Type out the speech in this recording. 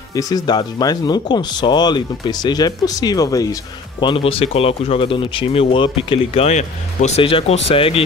esses dados. Mas no console, no PC já é possível ver isso. Quando você coloca o jogador no time, o up que ele ganha, você já consegue.